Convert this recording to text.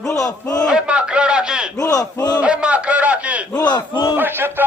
গোলাপ ফুল। ওই মাকড়া রাখি। গোলাপ ফুল। ওই মাকড়া রাখি। গোলাপ ফুল। ওই।